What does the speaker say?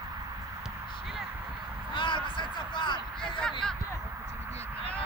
Calma, senza falli!